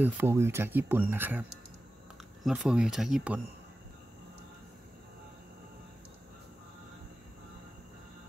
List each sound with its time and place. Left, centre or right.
0.0 s speech: centre
2.4 s speech: centre